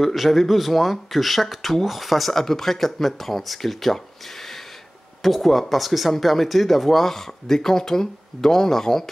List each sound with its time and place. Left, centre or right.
0.0 s speech: centre
2.3 s speech: centre
5.2 s speech: centre